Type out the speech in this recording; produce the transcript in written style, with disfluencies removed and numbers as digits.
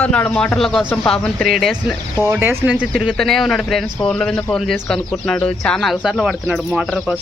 ఉన్నాడు మోటార్ల కోసం. పాపం 3 డేస్ 4 డేస్ నుంచి తిరుగుతూనే ఉన్నాడు ఫ్రెండ్స్. ఫోన్ల మీద ఫోన్ చేసి కనుక్కుంటున్నాడు. చాలా అవసరాలు పడుతున్నాడు మోటార్ కోసం.